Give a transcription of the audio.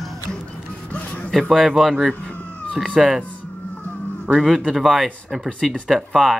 If WaveOne success, reboot the device and proceed to step 5.